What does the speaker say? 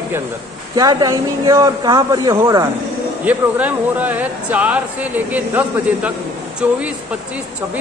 के अंदर। क्या टाइमिंग है और कहाँ पर ये हो रहा है? ये प्रोग्राम हो रहा है 4 से लेके 10 बजे तक, 24, 25, 26।